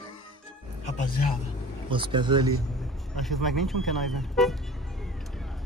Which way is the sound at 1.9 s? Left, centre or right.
Centre.